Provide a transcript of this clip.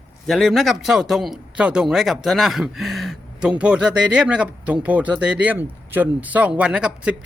อย่าลืมนะครับเสาธงเลยกับสนาม ทุ่งโพสเตเดียมนะครับทุ่งโพสเตเดียมชน2 วันนะครับ